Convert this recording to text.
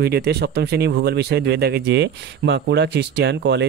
ভিডিওতে সপ্তম শ্রেণী ভূগোল বিষয় দুয়ের দাগে যে বাঁকুড়া খ্রিস্টান কলেজ।